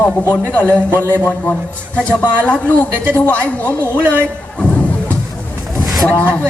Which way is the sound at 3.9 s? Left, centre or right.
Right.